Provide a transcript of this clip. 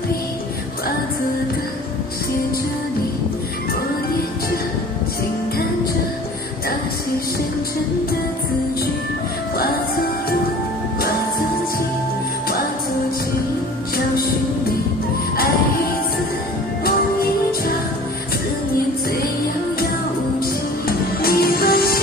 笔化作灯，写着你，默念着，轻叹着那些深沉的字句，化作路，化作情，化作情，找寻你。爱一次，梦一场，思念最遥遥无期。你关。